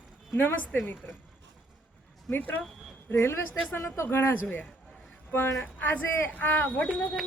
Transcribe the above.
નમસ્તે મિત્રો. મિત્રો, રેલવે સ્ટેશનો તો ઘણા જોયા, પણ આજે આ વડનગર.